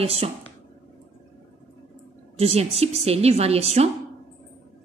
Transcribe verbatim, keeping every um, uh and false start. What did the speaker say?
Deuxième type, c'est l'évaluation.